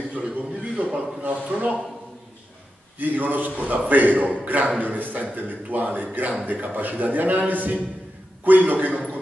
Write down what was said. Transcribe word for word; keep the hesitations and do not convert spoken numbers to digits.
Le condivido, qualcun altro no. Gli riconosco davvero grande onestà intellettuale, grande capacità di analisi. Quello che non